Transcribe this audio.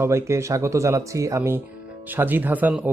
সবাইকে স্বাগত জানাচ্ছি। আমি সাজিদ হাসান।